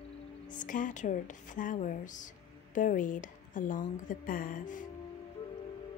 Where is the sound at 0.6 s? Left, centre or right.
Left.